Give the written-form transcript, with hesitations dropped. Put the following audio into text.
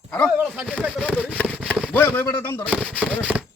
আরো বয় বয় বেটা দাম ধর।